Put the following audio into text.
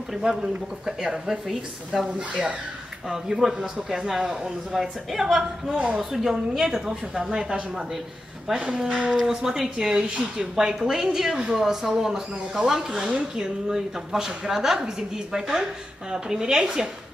Прибавлена буковка R, VFX WR. В Европе, насколько я знаю, он называется Эва, но суть дела не меняет, это, в общем-то, одна и та же модель. Поэтому смотрите, ищите в Байкленде, в салонах на Волоколамке, на Минке, ну и там в ваших городах, везде, где есть Байкленд, примеряйте.